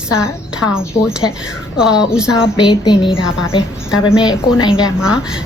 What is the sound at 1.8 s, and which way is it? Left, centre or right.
Speech, centre.